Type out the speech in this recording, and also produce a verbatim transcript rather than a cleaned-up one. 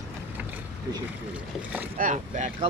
Teşekkür ederim. Ah be.